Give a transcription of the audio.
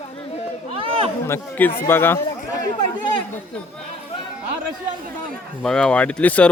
नक्कीच बघा. बघा, वाडीतली सर्व.